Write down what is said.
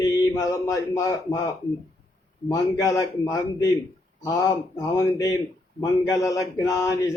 మంగళ మందీం ఆమందీం మంగళ లగ్నాని.